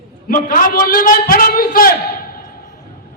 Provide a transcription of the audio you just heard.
मग का बोलले नाही फडणवीस साहेब?